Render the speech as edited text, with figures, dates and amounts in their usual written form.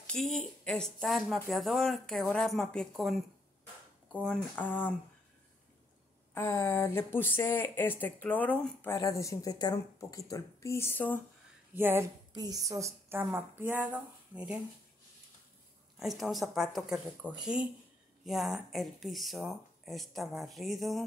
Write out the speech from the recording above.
Aquí está el mapeador que ahora mapeé con le puse este cloro para desinfectar un poquito el piso. Ya el piso está mapeado, miren. Ahí está un zapato que recogí. Ya el piso está barrido.